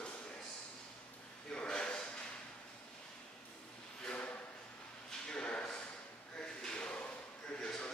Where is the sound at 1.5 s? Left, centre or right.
Centre.